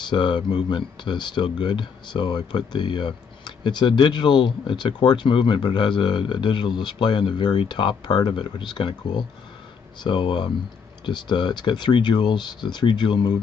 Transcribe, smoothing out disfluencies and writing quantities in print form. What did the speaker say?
Movement is still good, so I put the it's a quartz movement, but it has a digital display on the very top part of it, which is kind of cool. So it's got 3 jewels. It's a 3 jewel movement.